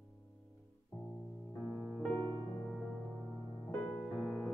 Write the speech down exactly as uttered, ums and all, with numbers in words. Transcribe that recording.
(no speech)